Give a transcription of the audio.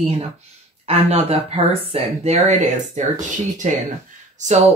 Another person. There it is. They're cheating. So